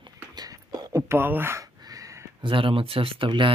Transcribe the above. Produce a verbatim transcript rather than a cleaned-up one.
Упала. Зараз ми це вставляємо.